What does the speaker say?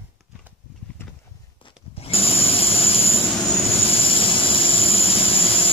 (no speech)